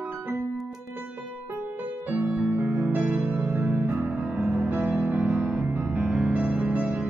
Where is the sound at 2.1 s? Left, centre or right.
Right.